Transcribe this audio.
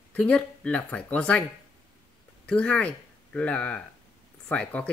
Thứ nhất là phải có danh. Thứ hai là phải có cái.